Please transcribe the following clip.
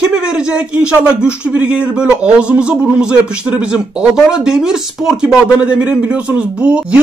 Kimi verecek? İnşallah güçlü biri gelir, böyle ağzımıza burnumuza yapıştırır bizim. Adana Demirspor gibi. Adana Demir'in biliyorsunuz bu yıl